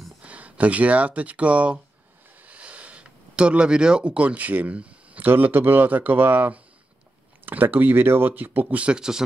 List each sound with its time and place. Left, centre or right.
0.2 s speech: right